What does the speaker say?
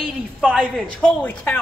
85 inch, holy cow.